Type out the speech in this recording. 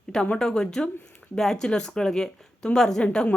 Tomato ಗೊಜ್ಜು ಬ್ಯಾಚುಲರ್ಸ್ಗಳಿಗೆ ತುಂಬ ಅರ್ಜೆಂಟಾಗಿ.